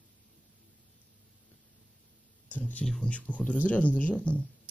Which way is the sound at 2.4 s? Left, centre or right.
Left.